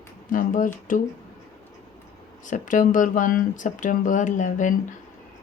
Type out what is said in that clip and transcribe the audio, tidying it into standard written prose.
Number 2, September 1, September 11.